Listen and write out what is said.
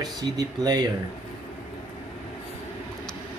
CD player.